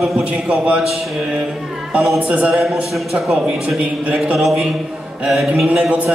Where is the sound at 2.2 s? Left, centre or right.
Right.